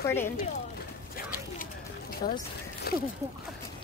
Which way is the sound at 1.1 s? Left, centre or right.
Left.